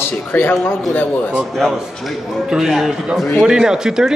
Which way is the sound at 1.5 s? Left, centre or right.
Centre.